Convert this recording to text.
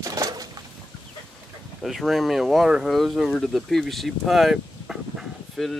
I just ran me a water hose over to the PVC pipe, fitted